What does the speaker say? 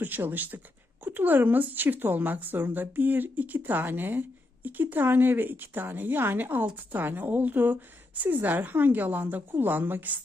Çalıştık. Kutularımız çift olmak zorunda. 1, 2 tane, 2 tane ve 2 tane, yani 6 tane oldu. Sizler hangi alanda kullanmak